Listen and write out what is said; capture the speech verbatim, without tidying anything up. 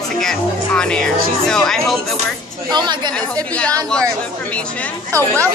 To get on air. So I hope it worked. Oh my goodness, it beyond worked. Information. A wealth.